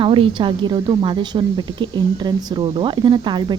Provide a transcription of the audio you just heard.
ನಾವು ರೀಚ್ ಆಗಿರೋದು ಮಾದೇಶ್ವರನ ಬೆಟ್ಟಕ್ಕೆ ಎಂಟ್ರೆನ್ಸ್ ರೋಡು. ಇದನ್ನು ತಾಳ್ಬೆಟ್ಟ.